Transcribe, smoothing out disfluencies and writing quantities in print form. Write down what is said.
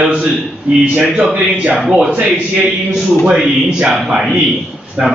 就是以前就跟你讲过，这些因素会影响反应。那。